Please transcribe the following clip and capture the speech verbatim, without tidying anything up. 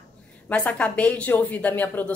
Mas acabei de ouvir da minha produção.